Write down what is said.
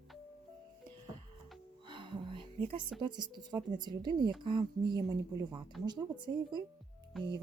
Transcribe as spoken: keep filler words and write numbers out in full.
Якась ситуація стосуватиметься людини, яка вміє маніпулювати. Можливо, це і ви. І